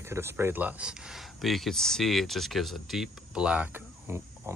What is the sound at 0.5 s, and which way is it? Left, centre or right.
Speech, right.